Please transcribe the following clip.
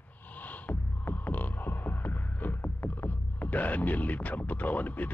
డానియల్ని చంపుతామని.